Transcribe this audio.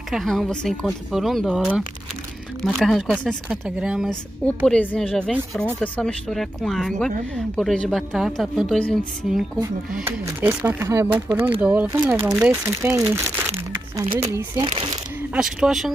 Macarrão você encontra por $1. Macarrão de 450 gramas. O purezinho já vem pronto, é só misturar com água. Purê de batata por 2,25. Esse macarrão é bom por $1. Vamos levar um desse, um penne? É uma delícia. Acho que tô achando.